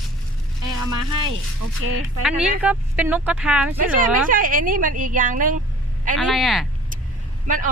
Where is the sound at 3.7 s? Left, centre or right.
Right.